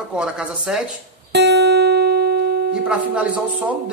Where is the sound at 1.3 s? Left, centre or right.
Right.